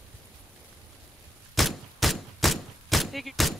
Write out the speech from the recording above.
Take